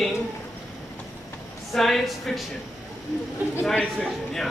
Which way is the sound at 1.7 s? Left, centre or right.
Centre.